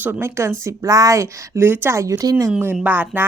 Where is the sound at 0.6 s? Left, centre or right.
Right.